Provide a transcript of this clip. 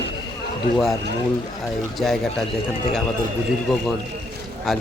দুয়ার মূল এই জায়গাটা যেখান থেকে আমাদের বুজুর্গগণ।